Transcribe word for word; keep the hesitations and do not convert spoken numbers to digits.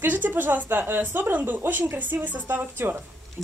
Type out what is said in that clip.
Скажите, пожалуйста, э, собран был очень красивый состав актеров.